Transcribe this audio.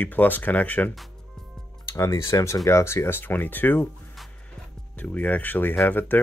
Plus connection on the Samsung Galaxy S22. Do we actually have it there?